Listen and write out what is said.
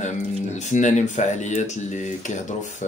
من الفنانين والفعاليات اللي كيهضروا في.